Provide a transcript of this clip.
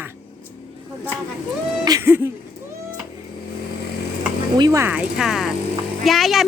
คนบ้าค่ะ อุ้ยหวายค่ะ ยายยาย